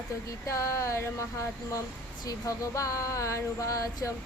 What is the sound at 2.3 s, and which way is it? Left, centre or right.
Female singing, left.